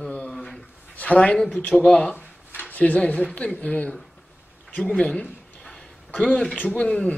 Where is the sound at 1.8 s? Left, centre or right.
Centre.